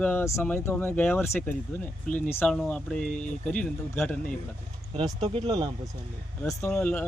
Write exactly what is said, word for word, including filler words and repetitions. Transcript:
સમય તો અમે ગયા વર્ષે કર્યું હતું ને, પેલી નિશાળનું આપણે એ કર્યું ને ઉદ્ઘાટન એ વખતે. રસ્તો કેટલો લાંબો છે અંદર? રસ્તો.